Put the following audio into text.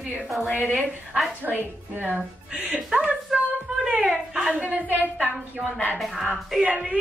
Beautiful ladies. Actually, no. That's so funny. I'm gonna say thank you on their behalf. Yeah, me.